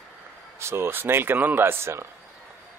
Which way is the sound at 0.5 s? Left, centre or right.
Right.